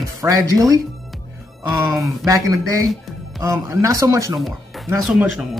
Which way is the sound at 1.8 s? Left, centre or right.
Right.